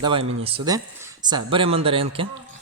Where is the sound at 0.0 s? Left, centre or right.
Centre.